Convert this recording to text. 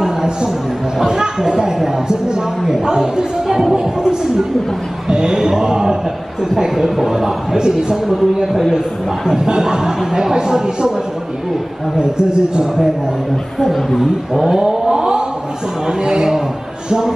来送你的，对，代表真心音乐。导演就说，该不会它就是礼物吧？哎，哇，这太可口了吧！而且你穿那么多，应该快热死了吧？来，快说你送了什么礼物？ OK，这是准备了一个凤梨。哦，为什么呢？还有双。